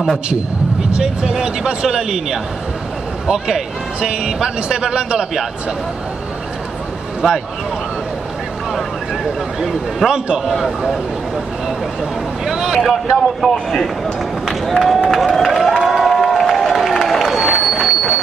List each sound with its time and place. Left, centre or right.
0.9 s a man's voice: centre
7.2 s speech: centre
9.2 s a man's voice: centre
10.4 s a man's voice: centre
12.4 s vehicle: centre
13.4 s speech: centre
14.7 s a man's voice: centre
15.0 s crowd: centre
17.6 s a sound: centre